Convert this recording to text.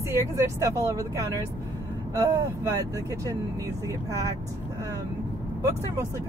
Because there's stuff all over the counters. But the kitchen needs to get packed. Books are mostly packed.